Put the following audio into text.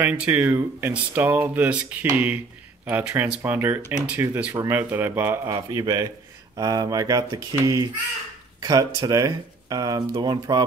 Trying to install this key transponder into this remote that I bought off eBay. I got the key cut today. The one problem